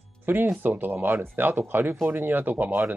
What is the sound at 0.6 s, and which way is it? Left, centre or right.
Speech, right.